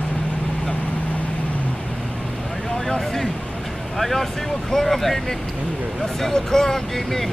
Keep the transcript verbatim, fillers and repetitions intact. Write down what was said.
Y'all, y'all see? Y'all see what car I'm getting in? Y'all see what car I'm getting in?